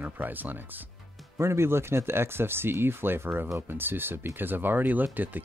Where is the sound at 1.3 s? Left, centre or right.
Right.